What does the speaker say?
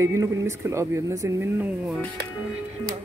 جايبينه بالمسك الأبيض، نازل منه.